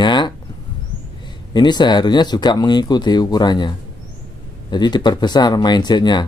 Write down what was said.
Ini seharusnya juga mengikuti ukurannya. Jadi diperbesar main jetnya.